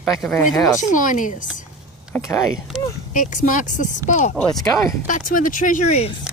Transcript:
Back of our house. Where the washing line is. Okay. X marks the spot. Well, let's go. That's where the treasure is.